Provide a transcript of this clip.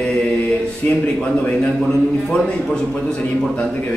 Siempre y cuando vengan con un uniforme, y por supuesto sería importante que